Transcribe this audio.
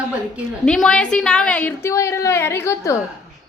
ನಿಮ್ಮ ವಯಸ್ಸಿಗೆ ನಾವೇ ಇರ್ತೀವೋ ಇರಲ್ವೋ ಯಾರಿಗ್ ಗೊತ್ತು.